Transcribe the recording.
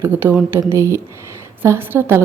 అడుగుతూ ఉంటుంది. సహస్ర తల.